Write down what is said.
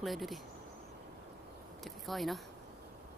เลยดูดิ จะค่อยๆเนาะ